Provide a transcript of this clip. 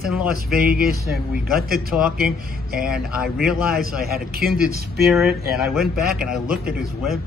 In Las Vegas, and we got to talking, and I realized I had a kindred spirit, and I went back and I looked at his